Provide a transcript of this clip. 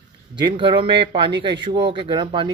जिन घरों में पानी का इशू हो कि गर्म पानी।